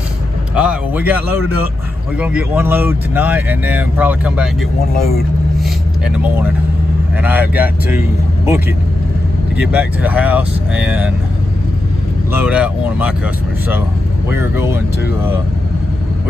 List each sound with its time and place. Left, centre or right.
0.6 s speech: centre
2.1 s speech: centre
4.9 s speech: left
5.6 s vehicle: centre
7.2 s speech: centre
9.6 s speech: centre
12.3 s speech: centre
14.3 s speech: centre